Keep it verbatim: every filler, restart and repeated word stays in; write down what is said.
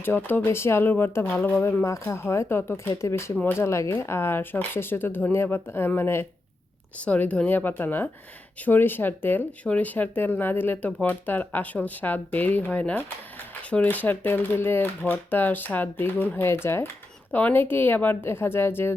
যত বেশি আলুর ভর্তা ভালোভাবে মাখা হয় তত খেতে বেশি মজা লাগে। আর সবশেষে তো ধনিয়া পাতা, মানে সরি ধনিয়া পাতা না, সরিষার তেল। সরিষার তেল না দিলে তো ভর্তার আসল স্বাদ বেরই হয় না। সরিষার তেল দিলে ভর্তার স্বাদ দ্বিগুণ হয়ে যায়। তো অনেকেই আবার দেখা যায় যে।